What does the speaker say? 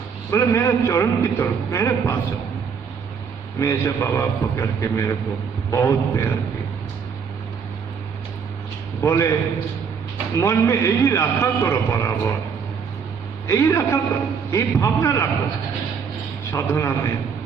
बोले मेरे चरण की तरफ, मेरे पास आओ। मैं ऐसे बाबा पकड़ के मेरे को बहुत प्यार किया। बोले मन में यही रखा करो, बराबर यही रखा करो, यही भावना रखो साधना में।